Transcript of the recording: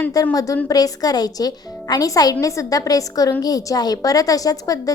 नंतर मधून प्रेस करायचे आणि साईडने सुद्धा प्रेस करून घ्यायचे आहे. परत अशाच पद्धतीने.